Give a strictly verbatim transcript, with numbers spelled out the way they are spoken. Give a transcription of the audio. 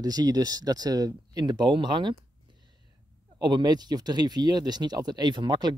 Dan zie je dus dat ze in de boom hangen. Op een metertje of drie, vier. Dus niet altijd even makkelijk.